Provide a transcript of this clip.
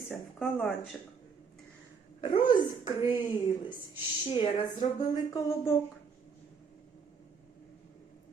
В калачик. Розкрились. Ще раз зробили колобок.